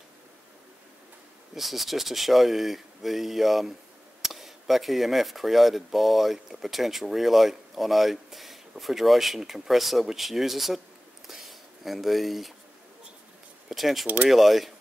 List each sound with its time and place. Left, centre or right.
1.5 s speech: centre
13.7 s speech: centre
14.0 s speech: right
14.3 s speech: centre